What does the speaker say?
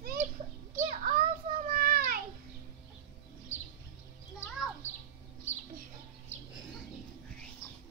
Get off of mine! No.